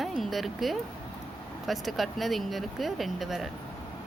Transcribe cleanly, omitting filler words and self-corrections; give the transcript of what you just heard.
இங்கே இருக்குது, ஃபஸ்ட்டு கட்டினது இங்கே இருக்குது, 2 விரல்.